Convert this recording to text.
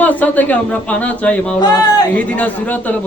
বাদশা থেকে আমরা পানা চাই মাওলা। ইহদিনা সিরাতাল।